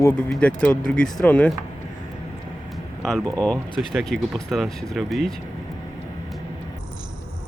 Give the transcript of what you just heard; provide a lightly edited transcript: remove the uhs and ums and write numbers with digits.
Byłoby widać to od drugiej strony. Albo o, coś takiego postaram się zrobić.